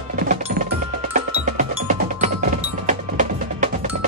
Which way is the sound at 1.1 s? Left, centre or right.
Right.